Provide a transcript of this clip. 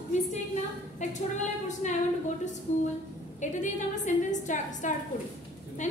Mistake না? Like ছোটবেলায় পড়ছি না, "I want to go to school"? এটা দিয়ে তো আমরা সেন্টেন্স স্টার্ট করি, তাই?